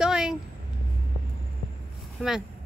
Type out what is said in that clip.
Going. Come on.